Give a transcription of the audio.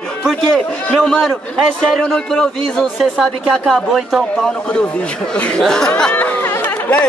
Porque, meu mano, é sério, eu não improviso. Cê sabe que acabou, então pau no cu do vídeo. E aí,